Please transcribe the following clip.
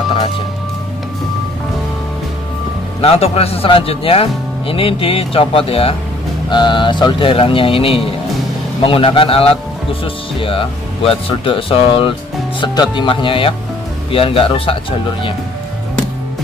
Aja. Nah, untuk proses selanjutnya ini dicopot ya solderannya ini ya, menggunakan alat khusus ya buat sedot timahnya ya, biar nggak rusak jalurnya.